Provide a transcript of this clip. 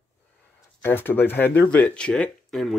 After they've had their vet check and